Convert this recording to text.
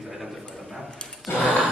Identify the map. So.